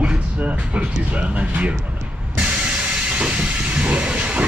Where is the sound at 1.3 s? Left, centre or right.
Right.